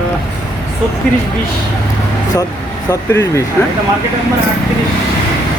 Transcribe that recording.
3620। 3620 না? এটা মার্কেটে আপনার 38।